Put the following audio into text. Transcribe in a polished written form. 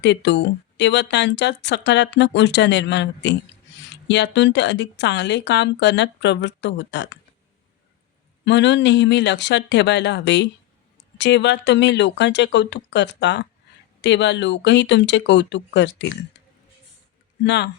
देतो तेव्हा त्यांच्यात सकारात्मक ऊर्जा निर्माण होते. यातून ते अधिक चांगले काम करण्यात प्रवृत्त होतात. म्हणून नेहमी लक्षात ठेवायला हवे, जेव्हा तुम्ही लोकांचे कौतुक करता तेव्हा लोकही तुमचे कौतुक करतील ना.